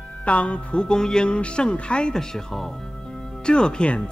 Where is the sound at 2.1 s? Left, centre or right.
Centre.